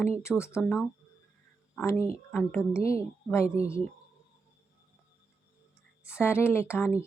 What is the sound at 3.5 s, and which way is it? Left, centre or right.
Speech, right.